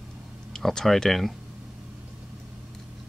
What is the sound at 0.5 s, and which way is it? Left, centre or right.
Speech, centre.